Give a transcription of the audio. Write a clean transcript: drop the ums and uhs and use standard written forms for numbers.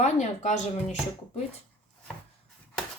Ваня каже мені, що купить.